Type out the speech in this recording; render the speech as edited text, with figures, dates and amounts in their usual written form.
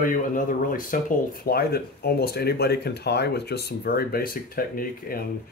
You another really simple fly that almost anybody can tie with just some very basic technique and